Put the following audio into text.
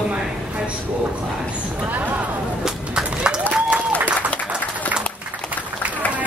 My high school class. Wow.